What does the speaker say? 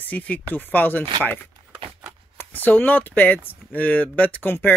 Pacific 2005. So not bad, but compared